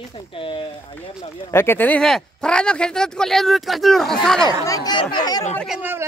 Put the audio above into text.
Dicen que ayer la vieron. El que te dice, Rosado. Porque no habla.